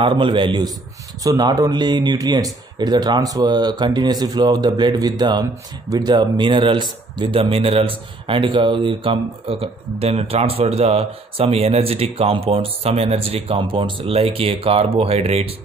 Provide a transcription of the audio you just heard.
Normal values. So not only nutrients, it the transfer continuous flow of the blood with the minerals and then transfer the some energetic compounds like a carbohydrates.